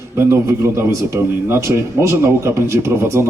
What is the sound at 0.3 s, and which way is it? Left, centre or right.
A man's voice, right.